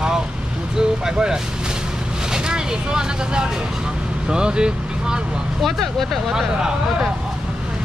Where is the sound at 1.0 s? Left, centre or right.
Centre.